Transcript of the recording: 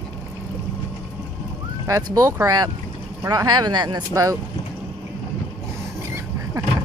That's bullcrap. We're not having that in this boat.